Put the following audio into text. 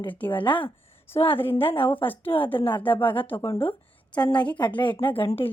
ಇರ್ತೀವಲ್ಲ, ಸೊ ಅದರಿಂದ ನಾವು ಫಸ್ಟು ಅದನ್ನು ಅರ್ಧ ಭಾಗ ತೊಗೊಂಡು ಚೆನ್ನಾಗಿ ಕಡಲೆ ಹಿಟ್ಟನ್ನ ಗಂಟು.